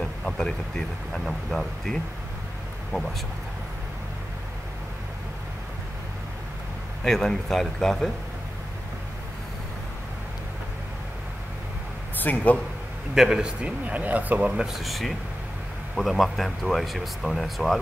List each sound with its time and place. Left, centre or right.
0.0 s a sound: centre
1.1 s speech: centre
7.1 s speech: centre
12.2 s a man's voice: left
13.1 s speech: centre; by 14.5 s right
14.6 s speech: centre